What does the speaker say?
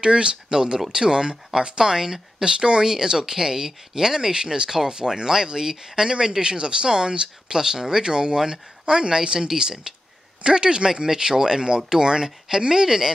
Characters, though little to them, are fine, the story is okay, the animation is colorful and lively, and the renditions of songs, plus an original one, are nice and decent. Directors Mike Mitchell and Walt Dohrn had made an